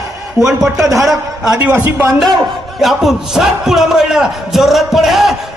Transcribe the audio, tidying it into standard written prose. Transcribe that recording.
वनपट्टा धारक आदिवासी बांधव, आपण सब पुढं राहणार. जरूरत पडे.